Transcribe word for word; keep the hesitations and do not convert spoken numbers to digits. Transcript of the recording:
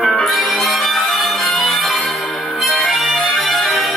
(no speech)